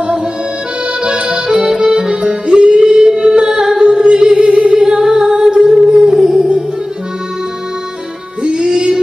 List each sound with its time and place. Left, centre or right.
1.0 s accordion: right
4.4 s singing: right
4.7 s singing: centre
5.3 s music: right
8.5 s music: right